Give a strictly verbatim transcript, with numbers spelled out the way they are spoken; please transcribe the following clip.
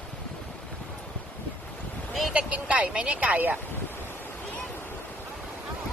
นี่จะกินไก่ไหมเนี่ยไก่อ่ะ